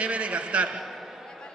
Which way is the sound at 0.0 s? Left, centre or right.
Right.